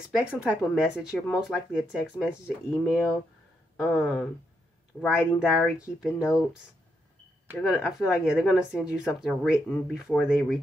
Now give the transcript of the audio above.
Expect some type of message here, most likely a text message, an email, writing diary, keeping notes. I feel like, yeah, they're going to send you something written before they reach.